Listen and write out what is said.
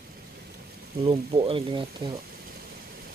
Nglumpuk lagi akeh kok.